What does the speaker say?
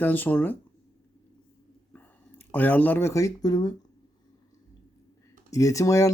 Sonra ayarlar ve kayıt bölümü, iletim ayarları.